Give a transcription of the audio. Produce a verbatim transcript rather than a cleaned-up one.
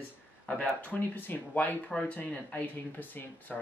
About twenty percent whey protein and eighteen percent, sorry,